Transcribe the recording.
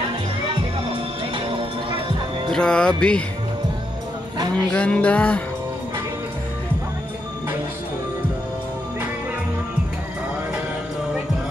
Grabe. Ang ganda.